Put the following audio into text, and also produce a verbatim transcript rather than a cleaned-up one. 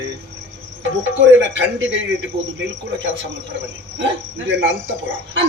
ಬೊಕ್ಕೊರೆನ ಕಂಡಿದೆ ಇಟ್ಟುಕೋದು ನಿಲ್ಕುನ ಕೆಲಸ ಮಾಡ್ತಾರೆ ಬನ್ನಿ. ಇದೇನು ಅಂತಪುರ.